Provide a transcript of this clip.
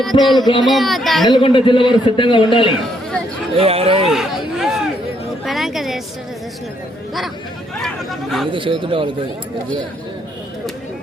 గ్రామం, నల్గొండ జిల్లా వారు సిద్ధంగా ఉండాలి. ఏదో చదువుతుంటే.